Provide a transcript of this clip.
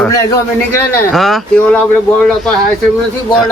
હમણાં જો અમે નીકળ્યા ને તે ઓલા આપણે બોરડા પર આશ્રમ નથી, બોરડા.